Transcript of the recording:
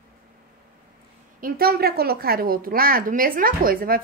Então, pra colocar o outro lado, mesma coisa, vai